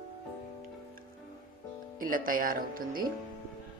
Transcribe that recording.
ఇలా తయారవుతుంది.